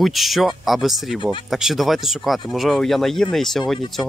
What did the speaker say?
Будь-що, аби срібло. Так що давайте шукати. Можливо, я наївний і сьогодні цього.